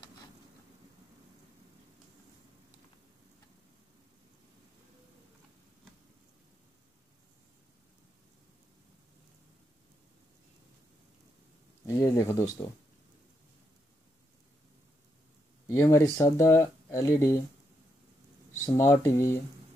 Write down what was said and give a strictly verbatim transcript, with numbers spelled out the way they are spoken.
ये देखो दोस्तों, ये हमारी सादा L E D smart T V.